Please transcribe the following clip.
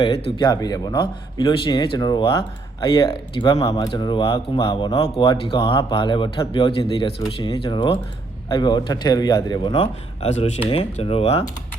သူပြပေးတယ်ပေါ့နော်ပြီးလို့ရှိရင်ကျွန်တော်တို့ကအဲ့ရဲ့ဒီဘက်မှာမှကျွန်တော်တို့ကခုမှပေါ့နော်ကိုကဒီကောင်ကဘာလဲပေါ့ထပ်ပြောချင်သေးတယ်ဆိုလို့ရှိရင်ကျွန်တော်တို့အဲ့ဘက်ကိုထပ်ထည့်လို့ရသေးတယ်ပေါ့နော်အဲဆိုလို့ရှိရင်ကျွန်တော်တို့က။